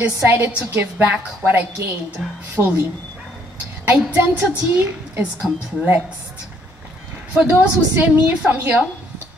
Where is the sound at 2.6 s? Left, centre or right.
Right.